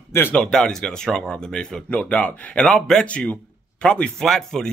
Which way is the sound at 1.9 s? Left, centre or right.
Left.